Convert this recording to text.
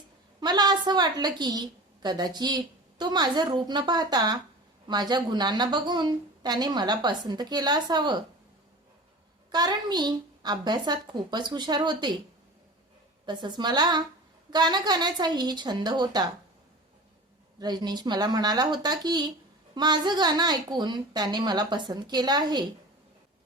मला असं वाटलं की कदाचित तो माझं रूप न पाहता माझ्या गुणांना बघून त्याने मला पसंत केलं असावं, कारण मी अभ्यासात खूपच हुशार होते. तसंच मला गाणं गाण्याचाही छंद होता. रजनीश मला म्हणाला होता की माझं गाणं ऐकून त्याने मला पसंत केलं आहे.